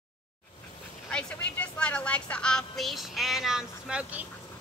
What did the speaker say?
All right, so we've just let Alexa off leash and Smokey.